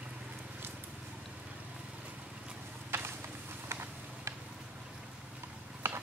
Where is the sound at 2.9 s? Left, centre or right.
Right.